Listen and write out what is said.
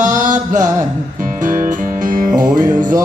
My life. Oh, yes.